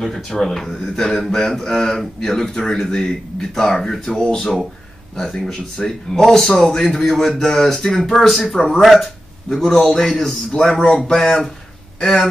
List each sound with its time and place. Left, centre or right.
0.0 s speech: centre
2.5 s speech: centre